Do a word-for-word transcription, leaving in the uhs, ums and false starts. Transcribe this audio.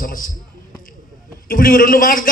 సమస్య. ఇప్పుడు ఇవి రెండు మార్గాలు.